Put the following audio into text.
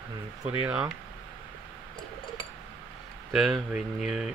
And put it on. Then we